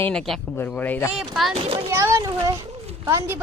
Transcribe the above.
એને ક્યાં ખબર પડે? એ 5 દી પછી આવવાનું હોય, 5 દી.